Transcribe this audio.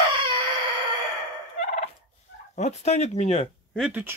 Отстань от меня. Эй, ты чё?